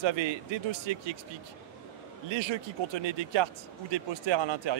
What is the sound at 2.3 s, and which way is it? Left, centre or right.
Speech, right.